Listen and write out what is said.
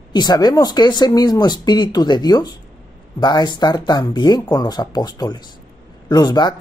Y sabemos que ese mismo Espíritu de Dios va a estar también con los apóstoles. Los va a